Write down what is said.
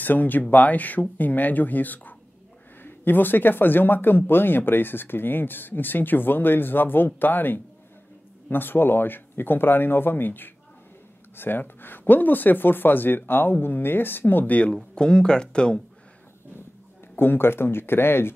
São de baixo e médio risco. E você quer fazer uma campanha para esses clientes, incentivando eles a voltarem na sua loja e comprarem novamente, certo? Quando você for fazer algo nesse modelo com um cartão de crédito,